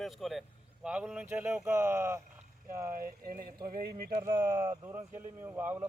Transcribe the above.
వేసుకోలే. వాగుల నుంచి వెళ్ళి ఒక 1000 మీటర్ల దూరంకి వెళ్ళి మేము వాగుల.